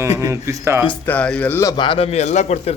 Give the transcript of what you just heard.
ಪಿಸ್ತಾ. ಪಿಸ್ತಾ, ಇವೆಲ್ಲ ಬಾದಾಮಿ ಎಲ್ಲ ಕೊಡ್ತಿರ್ತಾರೆ.